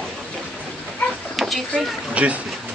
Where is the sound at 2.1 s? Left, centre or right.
Right.